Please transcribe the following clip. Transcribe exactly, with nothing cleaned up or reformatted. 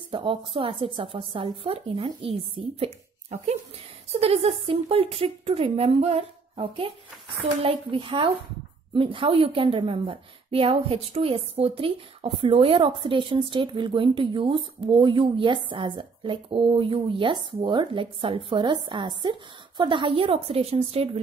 The oxoacids of a sulfur in an easy way. Okay, so there is a simple trick to remember. Okay, so like we have, I mean, how you can remember, we have H two S O three of lower oxidation state, we're going to use O U S as a, like O U S word, like sulfurous acid. For the higher oxidation state, we're